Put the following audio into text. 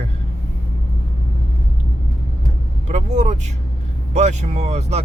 Праворуч бачимо знак.